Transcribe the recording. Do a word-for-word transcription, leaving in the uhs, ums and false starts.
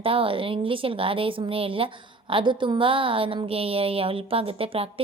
ಇಂಗ್ಲೀಷಲ್ಲಿ ಗಾದೆ ಸುಮ್ಮನೆ ಇಲ್ಲ, ಅದು ತುಂಬ ನಮಗೆ ಎಲ್ಪಾಗುತ್ತೆ ಪ್ರಾಕ್ಟೀಸ್.